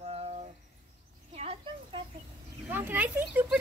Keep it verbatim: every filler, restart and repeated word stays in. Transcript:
Mom, can I see Super?